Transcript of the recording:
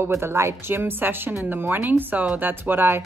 With a light gym session in the morning. So that's what I